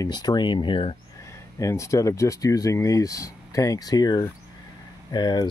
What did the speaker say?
Stream here. Instead of just using these tanks here as